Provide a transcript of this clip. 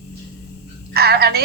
อันนี้